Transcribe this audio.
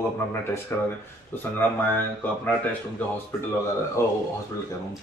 अपना अपना टेस्ट करा रहे हैं। तो संग्राम माया का अपना टेस्ट उनके हॉस्पिटल वगैरह, हॉस्पिटल कह रहा हूँ।